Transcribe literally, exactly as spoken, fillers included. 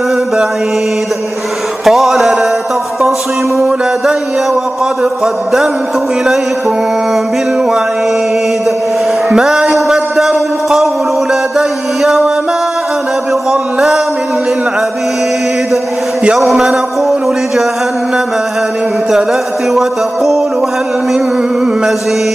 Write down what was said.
بعيد. قال لا تختصموا لدي وقد قدمت إليكم بالوعيد. ما يبدل القول لدي وما أنا بظلام للعبيد. يوم نقول لجهنم هل امتلأت وتقول هل من مزيد.